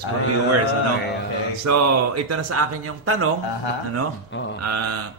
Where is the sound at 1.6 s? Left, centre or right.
Right.